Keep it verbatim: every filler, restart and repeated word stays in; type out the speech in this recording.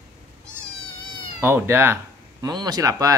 Oh, udah. Emang masih lapar?